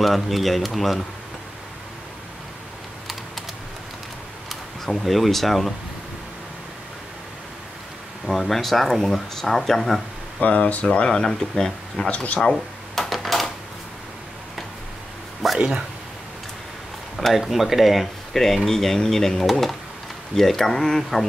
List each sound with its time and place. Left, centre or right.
0.0 s speech: centre
4.8 s speech: centre
8.3 s speech: centre
10.4 s speech: left; by 12.1 s centre
12.1 s speech: left
12.4 s a sound: centre
15.4 s a sound: centre
17.2 s speech: centre